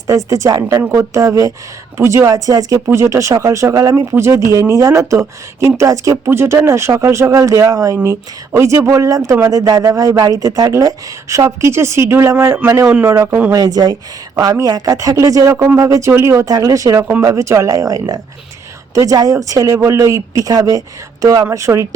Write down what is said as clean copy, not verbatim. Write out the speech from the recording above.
আস্তে আস্তে চান টান করতে হবে, পুজো আছে আজকে। পুজোটা সকাল সকাল আমি পুজো দিয়ে নি জানো তো, কিন্তু আজকে পুজোটা না সকাল সকাল দেওয়া হয়নি। ওই যে বললাম তোমাদের দাদাভাই বাড়িতে থাকলে সব কিছু শিডিউল আমার মানে অন্যরকম হয়ে যায়। আমি একা থাকলে যেরকমভাবে চলি, ও থাকলে সেরকমভাবে চলাই হয় না। তো যাই হোক, ছেলে বললো ইপ্পি খাবে, তো আমার শরীরটা।